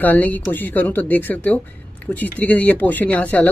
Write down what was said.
निकालने की कोशिश करूँ तो देख सकते हो कुछ इस तरीके से ये पोर्शन यहाँ से अलग।